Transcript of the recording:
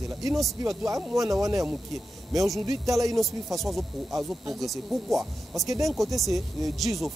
Innoss'B, bato mwana wana ya mokie, mais aujourd'hui tala Innoss'B façon azo progresser. Pourquoi? Parce que d'un côté c'est Jizo.